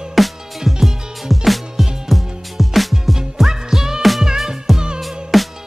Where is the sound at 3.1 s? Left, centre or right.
Centre.